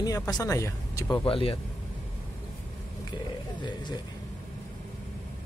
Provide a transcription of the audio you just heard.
Ini apa sana ya? Coba Bapak lihat. Oke.